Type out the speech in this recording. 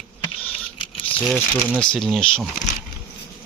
З цієї сторони сильніша.